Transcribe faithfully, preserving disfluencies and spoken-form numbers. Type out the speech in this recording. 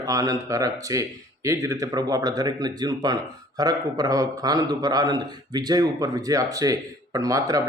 આનંદ, હરખ છે. એ જ રીતે પ્રભુ આપણા દરેકને જીવન પણ હરખ ઉપર હરખ, આનંદ ઉપર આનંદ, વિજય ઉપર વિજય આપશે. પણ માત્ર આપણે.